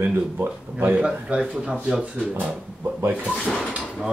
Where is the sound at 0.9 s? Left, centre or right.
Right.